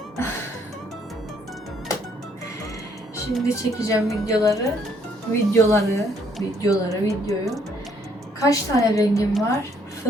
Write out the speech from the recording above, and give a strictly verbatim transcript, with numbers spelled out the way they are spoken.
Şimdi çekeceğim videoları. Videoları, videoları, videoyu. Kaç tane rengim var?